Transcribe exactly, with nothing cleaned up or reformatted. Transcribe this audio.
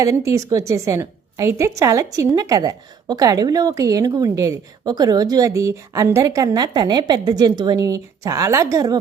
కథని తీసుకొచ్చేసాను. అయితే చాలా చిన్న కథ. ఒక అడవిలో ఒక ఏనుగు ఉండేది. ఒకరోజు అది అందరికన్నా తనే పెద్ద జంతువని చాలా గర్వ.